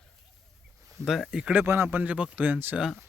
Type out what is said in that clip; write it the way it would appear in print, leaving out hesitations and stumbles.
आता इकडे पण आपण जे बघतो यांच्या.